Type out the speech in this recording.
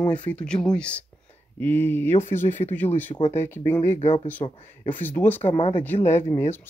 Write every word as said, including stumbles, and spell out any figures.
Um efeito de luz. E eu fiz o efeito de luz, ficou até que bem legal, pessoal. Eu fiz duas camadas de leve mesmo.